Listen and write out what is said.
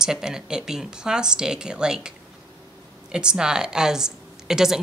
Tip and it being plastic, it like, it's not as, it doesn't